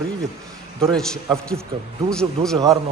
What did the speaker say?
Привід. До речі, автівка дуже-дуже гарно.